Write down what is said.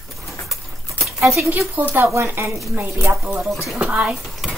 I think you pulled that one end maybe up a little too high.